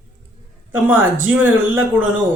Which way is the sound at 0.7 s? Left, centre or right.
Centre.